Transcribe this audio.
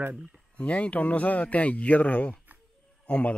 यहीँ टन्नु छ, त्यहाँ यत्रो हो अम्बा।